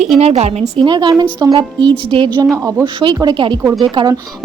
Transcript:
Inner garments তোমরা each ডের জন্য অবশ্যই করে ক্যারি করবে, কারণ।